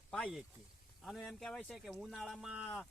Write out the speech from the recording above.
પાઈ શકીએ. આનું એમ કહેવાય છે કે ઉનાળામાં.